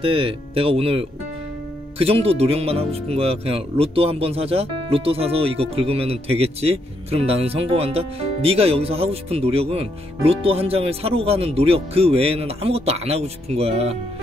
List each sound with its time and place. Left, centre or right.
0.0 s speech: right